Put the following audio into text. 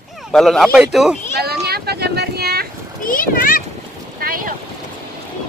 Balon apa itu? Balonnya apa gambarnya? Peanut. Tayo.